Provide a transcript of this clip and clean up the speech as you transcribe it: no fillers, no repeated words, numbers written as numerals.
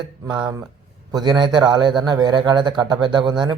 మా పుదీనా అయితే రాలేదన్న, వేరే కాడ అయితే కట్ట పెద్దగా ఉందని.